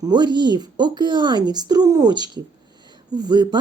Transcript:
Морів, океанів, струмочків. Ви